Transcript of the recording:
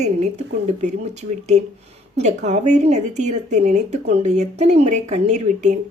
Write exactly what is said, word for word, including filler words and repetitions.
நினைத்து கொண்டு பெருமூச்சு விட்டேன். இந்த காவேரி நதி தீரத்தை நினைத்து கொண்டு எத்தனை முறை கண்ணீர் விட்டேன்.